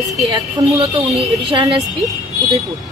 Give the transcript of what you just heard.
এখন মূলত উনি এডিশনাল এসপি উদয়পুর।